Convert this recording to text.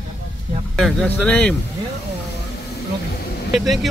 Yep. There, that's the name. Here or lobby? Hey, thank you.